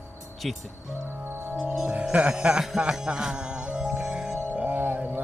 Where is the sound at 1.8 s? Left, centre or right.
Right.